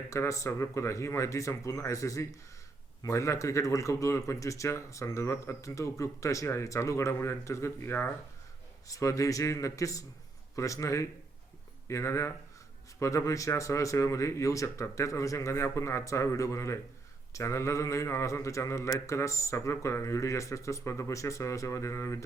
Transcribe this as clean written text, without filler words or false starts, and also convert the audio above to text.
करा, सबस्क्राईब करा. ही माहिती संपूर्ण ICC महिला cricket world cup 2025च्या संदर्भात अत्यंत उपयुक्त अशी आहे. चालू घडामोडी अंतर्गत या स्पर्धेविषयी नक्कीच प्रश्न हे येणाऱ्या स्पर्धा परीक्षा सरळ सेवेमध्ये येऊ शकतात. त्याच अनुषंगाने आपण आजचा हा व्हिडिओ बनवला आहे. चॅनलला जर नवीन आला असेल तर चॅनल लाईक करा, सबस्क्राईब करा आणि व्हिडिओ जास्तीत जास्त स्पर्धा परीक्षा सरळ सेवा देणाऱ्या विद्यार्थ्यांना.